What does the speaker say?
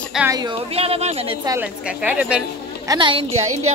Ayo, obiara bɛma me ne talent kakra de bɛ ɛna India.